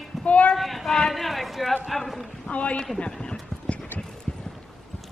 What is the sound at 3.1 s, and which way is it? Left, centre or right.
Clip-clop, left.